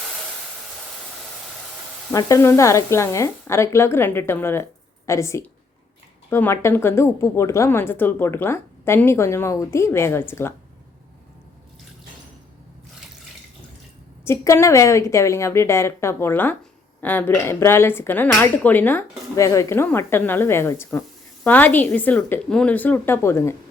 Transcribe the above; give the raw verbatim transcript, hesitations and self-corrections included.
Mutton வந்து அரை கிலோங்க. அரை கிலோவுக்கு ரெண்டு டம்ளர் அரிசி. இப்போ மட்டனுக்கு வந்து உப்பு போட்டுக்கலாம், மஞ்சத்தூள் போட்டுக்கலாம், தண்ணி கொஞ்சமாக ஊற்றி வேக வச்சுக்கலாம். சிக்கன்னா வேக வைக்க தேவையில்லைங்க, அப்படியே டைரெக்டாக போடலாம். பிராய்லர் சிக்கனை நாட்டுக்கோழினா வேக வைக்கணும், மட்டன்னாலும் வேக வச்சுக்கணும். பாதி விசில் விட்டு மூணு விசில் விட்டால் போதுங்க.